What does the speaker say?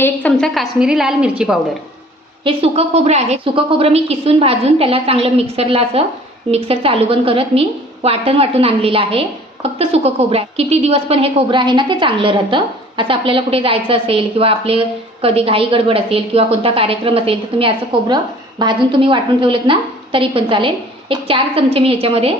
1 चमचा काश्मीरी लाल मिरची पावडर. हे सुकं खोबरं आहे. सुकं खोबरं मी किसून भाजून त्याला चांगलं मिक्सरला असं मिक्सर चालू बंद करत मी वाटण वाटून आणलेलं आहे. फक्त सुकं खोबरं आहे. किती दिवस पण हे खोबरं आहे ना ते चांगलं राहतं. असं आपल्याला कुठे जायचं असेल किंवा आपले कधी घाई गडबड असेल किंवा कोणता कार्यक्रम असेल तर तुम्ही असं खोबरं भाजून तुम्ही वाटून ठेवलं ना तरी पण चालेल. एक 4 चमचे मी ह्याच्यामध्ये.